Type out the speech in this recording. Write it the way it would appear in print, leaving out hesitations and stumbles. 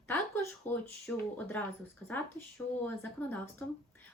Також хочу одразу сказати, що законодавством